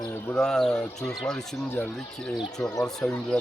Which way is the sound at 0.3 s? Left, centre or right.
Centre.